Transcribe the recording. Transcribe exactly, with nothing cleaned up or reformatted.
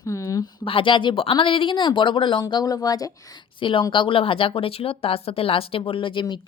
ভাজা যে আমাদের এদিকে না বড় বড় লঙ্কাগুলো পাওয়া যায়, সেই লঙ্কাগুলো ভাজা করেছিল। তার সাথে লাস্টে বললো যে।